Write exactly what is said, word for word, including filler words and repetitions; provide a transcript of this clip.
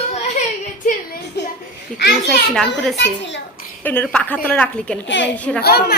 পিকু মশাই স্নান করেছে। এই পাখা তলে রাখলি কেন? একটু ইসে রাখলি।